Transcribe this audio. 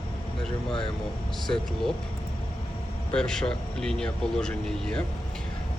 Нажимаємо Set LOP. Перша лінія положення є.